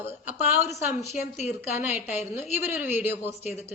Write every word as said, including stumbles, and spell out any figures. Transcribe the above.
അപ്പൊ ആ ഒരു സംശയം തീർക്കാനായിട്ടായിരുന്നു ഇവരൊരു വീഡിയോ പോസ്റ്റ് ചെയ്തിട്ടുണ്ടായിരുന്നത്.